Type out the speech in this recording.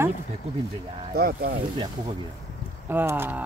이것도 배꼽인데, 야. 따. 이것도 약호밥이야. 와.